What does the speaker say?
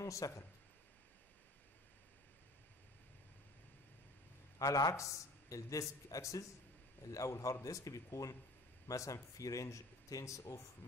Second. على عكس ال disk access أو ال hard disk بيكون مثلا في range tens of.